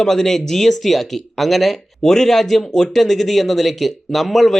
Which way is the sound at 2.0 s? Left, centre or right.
Centre.